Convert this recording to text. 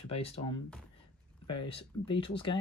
Based on various Beatles games.